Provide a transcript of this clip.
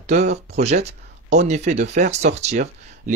Projette en effet de faire sortir.